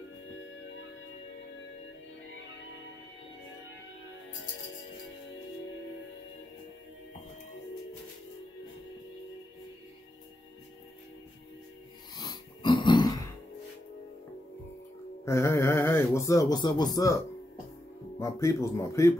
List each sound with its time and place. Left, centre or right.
12.2 s dog: centre
15.2 s speech: centre
18.2 s speech: centre